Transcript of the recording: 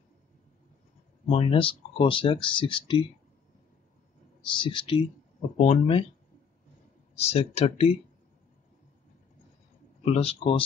minus cosec 60 upon में sec 30 plus cos।